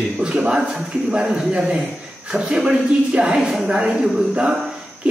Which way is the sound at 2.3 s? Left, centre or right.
Centre.